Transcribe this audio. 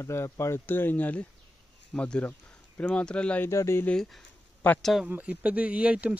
പഴുത്ത് കഴിഞ്ഞാൽ മധുരം. പിന്നെ മാത്രമല്ല അതിന്റെ അടിയിൽ പച്ച, ഇപ്പം ഇത് ഈ ഐറ്റംസ്.